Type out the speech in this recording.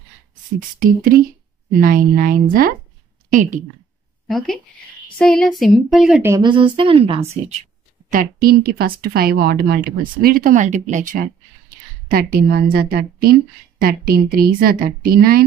63, 9 9 are 81. Okay, so ఇలా సింపుల్గా tables వస్తే మనం రాసేయచ్చు. 13కి first 5 odd multiples, వీటితో మల్టిప్లై చేయాలి. 13 1 are 13, 13 3 are 39.